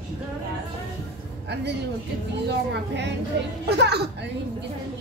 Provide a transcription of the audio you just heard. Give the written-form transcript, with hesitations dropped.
I didn't even get to eat all my pancakes. I didn't even get to